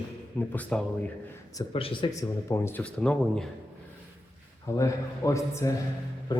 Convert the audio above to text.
Не поставили їх. Це в першій секції вони повністю встановлені. Але ось це.